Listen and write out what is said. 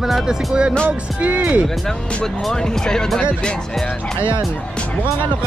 Natin si Kuya Nogski. Magandang good morning sa'yo, Daddy Dens. Ayan. Ayan. Mukhang ano ka?